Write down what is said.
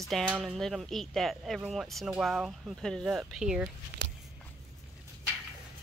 Down and let them eat that every once in a while and put it up here.